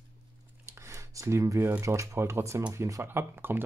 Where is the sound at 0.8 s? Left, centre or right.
Right.